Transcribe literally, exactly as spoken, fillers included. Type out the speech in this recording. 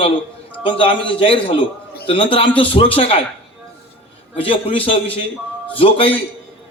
आलो, पण जर आम्ही जर जाहीर झालो तर नंतर आमची सुरक्षा काय? म्हणजे पोलिसाविषयी जो काही.